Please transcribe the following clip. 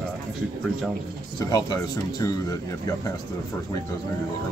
Actually pretty challenging. So it helped, I assume, too, that if you got past the first week, those maybe the